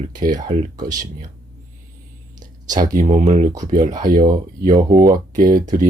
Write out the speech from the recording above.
할 것이며 자기 몸을 구별하여 여호와께 드린.